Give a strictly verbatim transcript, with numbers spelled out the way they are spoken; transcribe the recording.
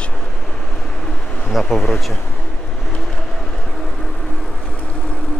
Na powrocie.